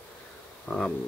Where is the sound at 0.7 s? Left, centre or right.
Left.